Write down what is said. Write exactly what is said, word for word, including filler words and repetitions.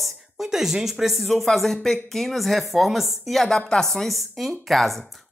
Muita gente precisou fazer pequenas reformas e adaptações em casa.